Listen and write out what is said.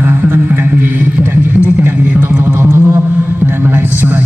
Kangge idak-idik, kangge toto-toto dan lain sebagainya.